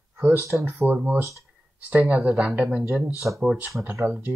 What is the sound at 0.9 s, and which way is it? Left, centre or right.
Speech, right.